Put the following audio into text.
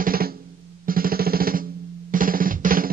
(no speech)